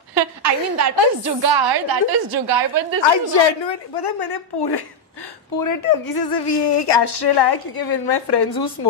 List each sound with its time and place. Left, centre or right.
0.1 s a sound: right
1.2 s a woman's voice: right
3.0 s a woman's voice: left
5.6 s a woman's voice: left